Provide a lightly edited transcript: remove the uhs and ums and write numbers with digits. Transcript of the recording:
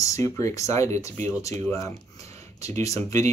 Super excited to be able to do some video.